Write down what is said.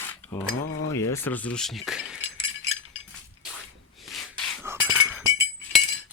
O, jest rozrusznik. Dobra.